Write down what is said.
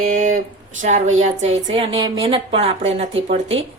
સાર વયા જાય છે અને મહેનત પણ આપણે નથી પડતી.